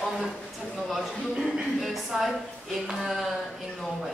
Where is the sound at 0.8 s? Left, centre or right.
Centre.